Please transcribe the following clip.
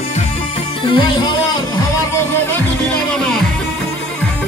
Wey hawar, hawar bo govend û dîlana me.